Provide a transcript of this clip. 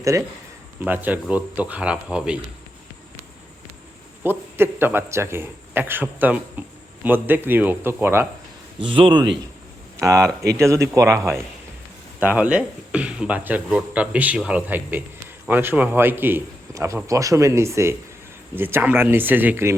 ভিতরে বাচ্চার গ্রোথ তো খারাপ হবেই। প্রত্যেকটা বাচ্চাকে এক সপ্তাহ মধ্যে কৃমিমুক্ত করা জরুরি। আর এটা যদি করা হয় তাহলে বাচ্চার গ্রোথটা বেশি ভালো থাকবে। অনেক সময় হয় কি, আপনার পশমের নিচে যে চামড়ার নিচে যে কৃমি।